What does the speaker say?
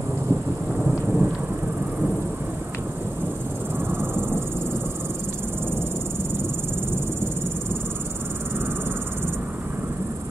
(no speech)